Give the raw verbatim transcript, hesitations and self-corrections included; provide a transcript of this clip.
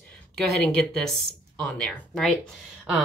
Go ahead and get this on there, right? Um,